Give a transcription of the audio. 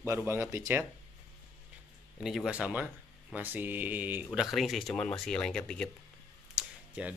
Baru banget dicat. Ini juga sama, masih udah kering sih, cuman masih lengket dikit. Jadi.